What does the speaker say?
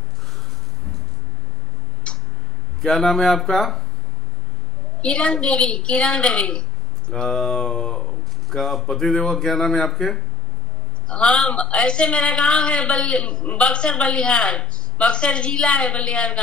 क्या नाम है आपका? किरण देवी। किरण देवी। का पति देव क्या नाम है आपके? हाँ, ऐसे मेरा गांव है बक्सर बलिहार, बक्सर जिला है बलिहार।